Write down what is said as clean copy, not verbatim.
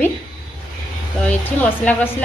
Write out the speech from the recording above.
ତ ଏଇଠି ମସଲା କଷିଲା।